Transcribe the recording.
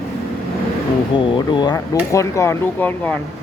โอ้โห ดูฮะ ดูคนก่อน ดูคนก่อน